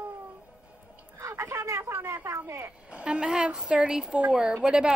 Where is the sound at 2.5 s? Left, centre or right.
Right.